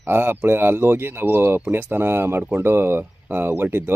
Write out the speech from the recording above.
ಅಲ್ಲೋಗಿ ನಾವು ಪುಣ್ಯಸ್ನಾನ ಮಾಡಿಕೊಂಡು ಹೊರಟಿದ್ದು.